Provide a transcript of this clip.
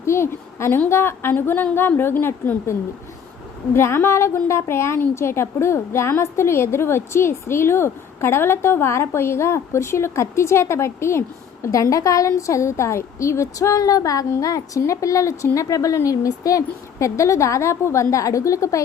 అనుగుణంగా మ్రోగినట్లుంటుంది. గ్రామాల గుండా ప్రయాణించేటప్పుడు గ్రామస్తులు ఎదురు వచ్చి స్త్రీలు కడవలతో వారపోయగా పురుషులు కత్తి చేతబట్టి దండకాలను చదువుతారు. ఈ ఉత్సవంలో భాగంగా చిన్నపిల్లలు చిన్న ప్రభలు నిర్మిస్తే పెద్దలు దాదాపు 100 అడుగులకు.